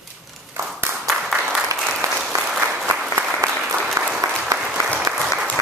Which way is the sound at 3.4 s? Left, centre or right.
Right.